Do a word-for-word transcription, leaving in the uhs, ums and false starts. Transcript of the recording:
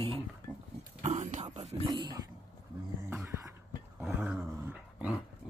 On top of me.